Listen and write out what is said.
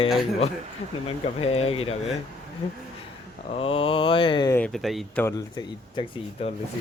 งบ่ น้ำมันก็แพงอีกดอกเอ้ย โอ้ย เป็นตาอีตน จักสิอีตนหรือสิ